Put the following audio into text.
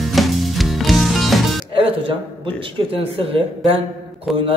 Evet hocam, bu çiğ köftenin sırrı ben koyunları